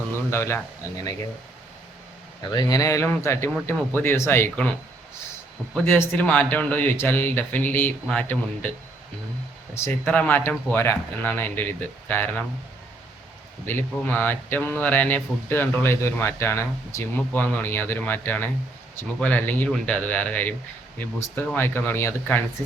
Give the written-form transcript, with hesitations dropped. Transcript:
ഒന്നും ഉണ്ടാവില്ല, അങ്ങനെയൊക്കെ. അപ്പോൾ എങ്ങനെയായാലും തട്ടിമുട്ടി 30 ദിവസം ആയിക്കണു. 30 ദിവസത്തിൽ മാറ്റമുണ്ടോ ചോദിച്ചാൽ ഡെഫിനറ്റ്ലി മാറ്റമുണ്ട്. പക്ഷെ ഇത്ര മാറ്റം പോരാ എന്നാണ് എന്റെ ഒരു ഇത്. കാരണം ഇതിലിപ്പോൾ മാറ്റം എന്ന് പറയാനേ ഫുഡ് കൺട്രോൾ ചെയ്ത ഒരു മാറ്റമാണ്, ജിമ്മിൽ പോകാൻ തുടങ്ങി അതൊരു മാറ്റമാണ്, ജിമ്മിൽ പോലെ അല്ലെങ്കിലും ഉണ്ട്, അത് വേറെ കാര്യം. പിന്നെ പുസ്തകം വായിക്കാൻ തുടങ്ങി, അത്.